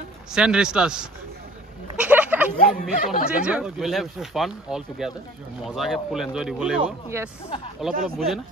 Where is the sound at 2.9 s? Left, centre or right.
Left.